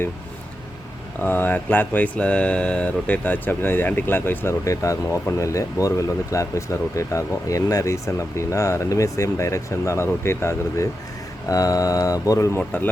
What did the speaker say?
Clock வைஸில் rotate ஆச்சு அப்படின்னா இது ஆன்டி கிளாக் வைஸில் ரொட்டேட் ஆகும். Open well. Borewell வந்து கிளாக் வைஸில் ரொட்டேட் ஆகும். என்ன ரீசன் அப்படின்னா ரெண்டுமே சேம் டைரெக்ஷன் தான், ஆனால் ரொட்டேட் ஆகுறது. போர்வெல் மோட்டரில்.